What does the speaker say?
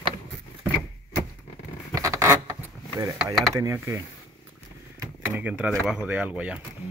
Espere, allá tenía que entrar debajo de algo allá.